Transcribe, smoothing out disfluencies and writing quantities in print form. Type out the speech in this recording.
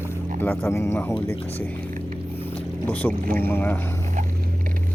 Wala kaming mahuli kasi busog yung mga.